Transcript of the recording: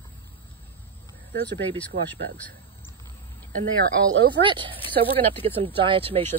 Those are baby squash bugs. And they are all over it. So we're gonna have to get some diatomaceous